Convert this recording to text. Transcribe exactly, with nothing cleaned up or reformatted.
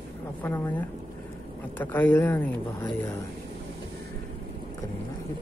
Apa namanya? Mata kailnya nih bahaya. Kena.